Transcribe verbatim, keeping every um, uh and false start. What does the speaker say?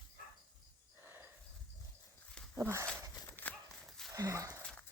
ಅಬ್ಬಾ.